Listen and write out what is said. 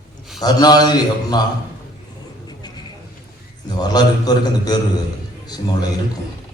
கருணாநிதி அப்படின்னா இந்த வரலாறு இருக்க வரைக்கும் அந்த பேர் சினிமாவில் இருக்கும்.